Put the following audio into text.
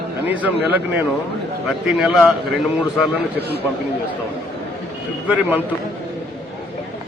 కనీసం నెలకు నేను ప్రతి నెల 2-3 సార్లు చెక్కులు పంపిణీ చేస్తూ ఉంటాను, ఎవ్రీ మంత్.